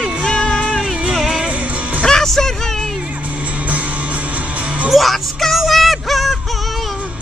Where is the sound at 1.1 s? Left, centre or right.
Centre.